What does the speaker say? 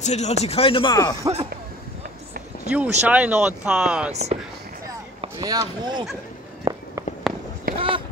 Zettel hat sie keine mehr. You shall not pass. Wer, wo? Ja.